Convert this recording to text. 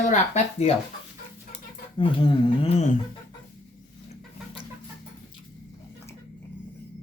เวลาแป๊บเดียว อือหือ